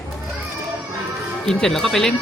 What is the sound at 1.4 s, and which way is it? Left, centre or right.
Speech, centre.